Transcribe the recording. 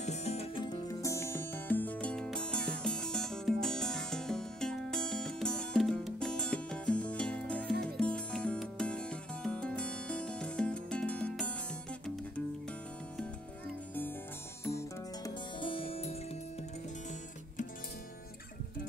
(no speech)